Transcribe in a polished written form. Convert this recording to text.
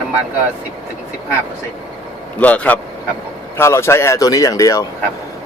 น้ำมันก็10-15% เหรอครับ ครับผม ถ้าเราใช้แอร์ตัวนี้อย่างเดียว ครับผม